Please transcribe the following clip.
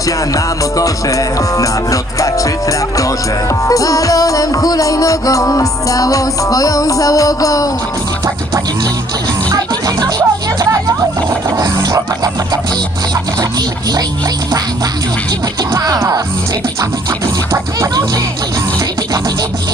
Na motorze, na wrotkach czy traktorze. Balonem, hulajnogą, z całą swoją załogą. A duzi to konie znają? I duzi!